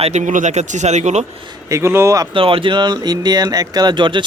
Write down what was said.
আইটেমগুলো দেখাচ্ছি, শাড়িগুলো। এগুলো আপনার অরিজিনাল ইন্ডিয়ান এক কালার জর্জেট।